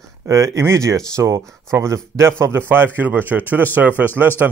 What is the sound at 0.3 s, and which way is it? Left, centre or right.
A man's voice, right.